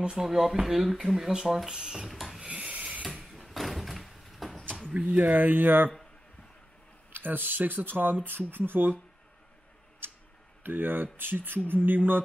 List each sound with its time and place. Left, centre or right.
0.1 s speech: centre
2.0 s filing: centre
2.4 s filing: right
3.1 s a sound: centre
3.4 s door: centre
5.1 s speech: right
7.1 s speech: right
10.0 s tick-tock: right
10.6 s speech: right